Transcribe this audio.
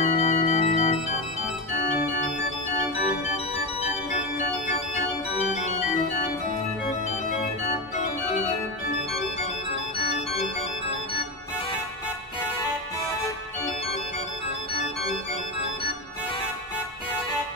(no speech)